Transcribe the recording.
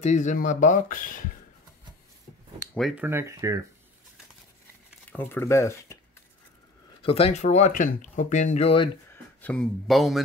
These in my box. Wait for next year. Hope for the best. So thanks for watching. Hope you enjoyed some Bowman.